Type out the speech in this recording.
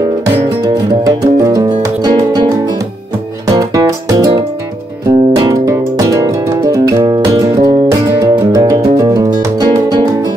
(no speech)